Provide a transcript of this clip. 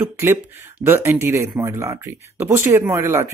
to clip the anterior ethmoidal artery. The posterior ethmoidal artery